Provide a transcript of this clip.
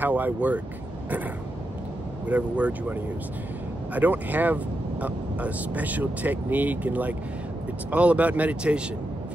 How I work, whatever word you want to use. I don't have a special technique and like it's all about meditation.